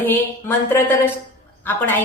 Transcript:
हे मंत्र तर आपण.